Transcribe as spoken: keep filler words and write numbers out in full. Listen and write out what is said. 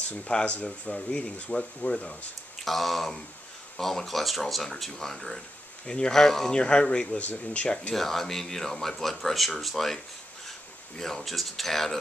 Some positive uh, readings. What were those? Um, well, my cholesterol's under two hundred. And your heart and your heart rate was in check too. Yeah, I mean, you know, my blood pressure's like, you know, just a tad.